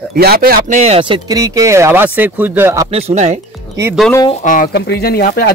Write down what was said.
यहाँ पे आपने शेतकरी के आवाज से खुद आपने सुना है कि दोनों कंपेरिजन यहाँ पे।